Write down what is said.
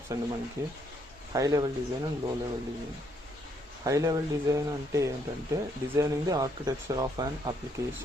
అండి మనకి high level design and low level design. High level design అంటే ఏంటంటే designing the architecture of an application.